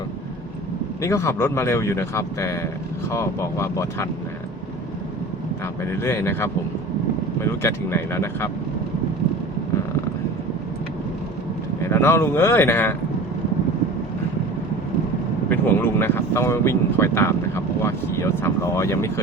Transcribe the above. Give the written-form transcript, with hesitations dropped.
นี่ก็ขับรถมาเร็วอยู่นะครับ แต่เขาบอกว่าบ่ทันนะฮะ ตามไปเรื่อยๆนะครับ ผม ไม่รู้แกถึงไหนแล้วนะครับ ถึงไหนแล้วเนาะลุงเอ้ยนะฮะ เป็นห่วงลุงนะครับ ต้องวิ่งคอยตามนะครับ เพราะว่าขี่รถสามล้อยังไม่เคย